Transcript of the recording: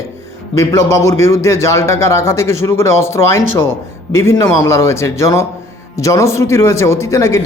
বিপ্লববাবুর বিরুদ্ধে জাল টাকা রাখা থেকে শুরু করে অস্ত্র আইন সহ বিভিন্ন মামলা রয়েছে। জনশ্রুতি রয়েছে অতীতে নাকি।